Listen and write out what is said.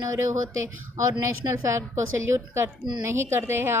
होते और national flag को सैल्यूट नहीं करते हैं।